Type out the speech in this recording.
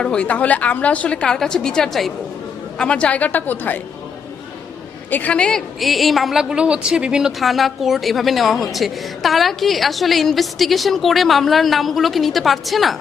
হই, তাহলে আমরা আসলে কার কাছে বিচার চাইবো? আমার জায়গাটা কোথায়? এখানে এই মামলাগুলো হচ্ছে বিভিন্ন থানা, কোর্ট এভাবে নেওয়া হচ্ছে। তারা কি আসলে ইনভেস্টিগেশন করে মামলার নামগুলোকে নিতে পারছে না?